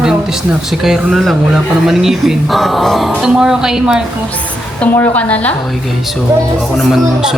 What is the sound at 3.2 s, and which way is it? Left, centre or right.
Speech, centre.